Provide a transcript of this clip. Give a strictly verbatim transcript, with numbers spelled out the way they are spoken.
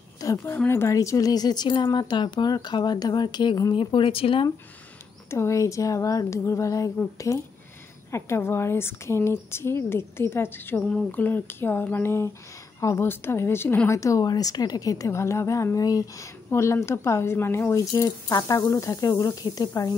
তারপর আমরা বাড়ি চলে এসেছিলাম আর তারপর খাবার দাবার খেয়ে ঘুমিয়ে পড়েছিলাম। তো এই যে আবার দুপুরবেলায় উঠে একটা ওআরএস খেয়ে নিচ্ছি। দেখতেই পাচ্ছ চোখ মুখগুলোর কী মানে অবস্থা। ভেবেছিলাম হয়তো ওআরএসটা এটা খেতে ভালো হবে। আমি ওই বললাম তো মানে ওই যে পাতাগুলো থাকে ওগুলো খেতে পারি।